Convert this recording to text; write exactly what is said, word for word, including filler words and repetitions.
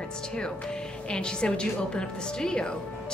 Too. And she said, would you open up the studio?